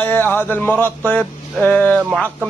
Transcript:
هذا المرطب، معقم.